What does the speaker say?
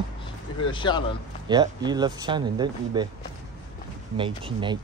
If it's a Shannon. Yeah, you love Shannon, don't you, matey mate?